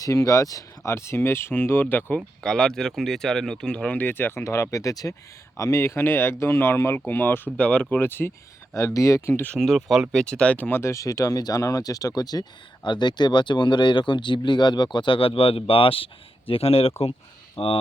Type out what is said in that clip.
সিম গাছ আর সিমের সুন্দর দেখো কালার যেরকম দিয়েছে আর নতুন ধরন দিয়েছে, এখন ধরা পেতেছে। আমি এখানে একদম নর্মাল কোমা ওষুধ ব্যবহার করেছি আর দিয়ে কিন্তু সুন্দর ফল পেয়েছি, তাই তোমাদের সেটা আমি জানানোর চেষ্টা করছি। আর দেখতে পাচ্ছ বন্ধুরা, এরকম জিবলি গাছ বা কচা গাছ বা বাঁশ যেখানে এরকম।